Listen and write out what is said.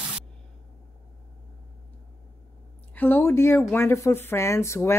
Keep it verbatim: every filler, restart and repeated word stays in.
Hello, dear wonderful friends.